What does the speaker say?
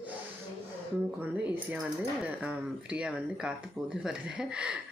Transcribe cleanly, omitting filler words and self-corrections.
மூக்கு வந்து ஈஸியாக வந்து ஃப்ரீயாக வந்து காற்று போகுது வருது.